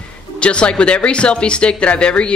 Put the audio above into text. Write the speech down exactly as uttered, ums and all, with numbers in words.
Just like with every selfie stick that I've ever used,